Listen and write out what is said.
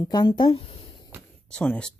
Encantan son estos.